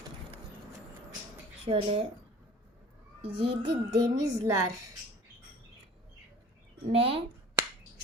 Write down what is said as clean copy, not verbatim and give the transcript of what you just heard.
Şöyle 7 Denizler M.